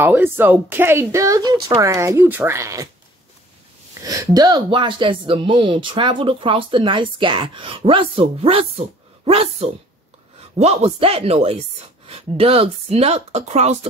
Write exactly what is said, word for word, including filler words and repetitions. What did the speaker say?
Oh, it's okay, Doug. You trying, you trying. Doug watched as the moon traveled across the night sky. Rustle, rustle, rustle. What was that noise? Doug snuck across the